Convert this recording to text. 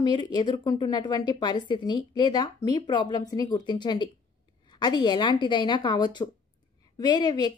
మీరు ఎదుర్కొంటున్నటువంటి పరిస్థితిని లేదా మీ ప్రాబ్లమ్స్ని గుర్తించండి. అది ఎలాంటిదైనా కావచ్చు. వేరే వ్యక్తి.